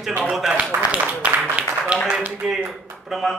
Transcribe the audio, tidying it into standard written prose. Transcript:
অবদান। তো আমরা এ থেকে প্রমাণ।